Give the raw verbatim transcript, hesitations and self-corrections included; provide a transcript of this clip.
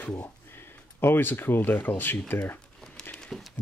Cool. Always a cool decal sheet there.